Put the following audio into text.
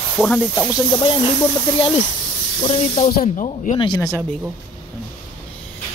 400,000 kabayan, labor materialis. 400,000, no? Yun ang sinasabi ko. Ano?